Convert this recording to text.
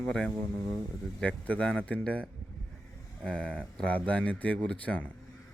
പറയാൻ പോകുന്നത് ഒരു രക്തദാനത്തിൻ്റെ പ്രാധാന്യത്തെക്കുറിച്ചാണ്.